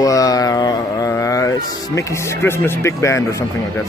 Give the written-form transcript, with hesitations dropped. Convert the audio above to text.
It's Mickey's Christmas Big Band or something like that.